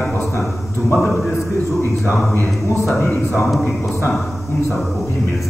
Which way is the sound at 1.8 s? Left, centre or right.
Left.